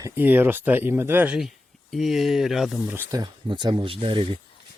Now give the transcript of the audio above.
І росте і медвежий, і рядом росте на цьому ж дереві.